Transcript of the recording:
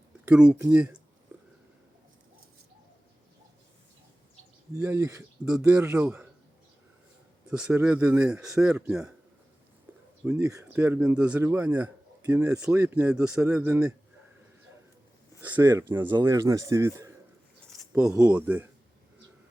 Крупні. Я їх додержав до середини серпня. У них термін дозрівання кінець липня і до середини серпня, в залежності від погоди.